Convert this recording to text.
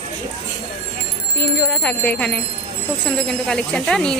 3 জোড়া থাকবে এখানে। খুব সুন্দর কিন্তু কালেকশনটা নিয়ে।